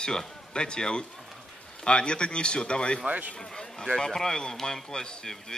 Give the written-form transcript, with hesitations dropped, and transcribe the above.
Все, дайте я... А, нет, это не все, давай. Понимаешь? По правилам в моем классе в